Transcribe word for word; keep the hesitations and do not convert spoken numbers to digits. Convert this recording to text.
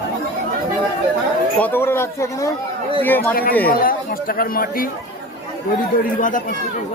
কত করে রাখছো এখানে দিয়ে মাটিতে? পাঁচ টাকার মাটি, দড়ি দড়ি বাঁধা পাঁচ টাকা।